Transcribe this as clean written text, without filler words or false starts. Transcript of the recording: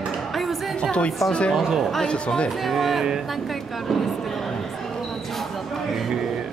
あ、予選で。と一般戦あ、そう。ですよね。一般戦は何回かあるんですけど、予選は初めてだったんで。